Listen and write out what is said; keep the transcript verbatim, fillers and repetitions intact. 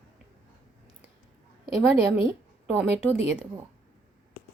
এবারে আমি টমেটো দিয়ে দেব।